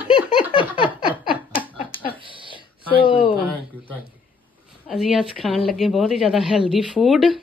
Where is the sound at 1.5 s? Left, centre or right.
Left.